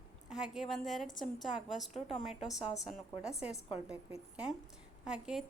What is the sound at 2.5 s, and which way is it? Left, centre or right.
A woman's voice, centre.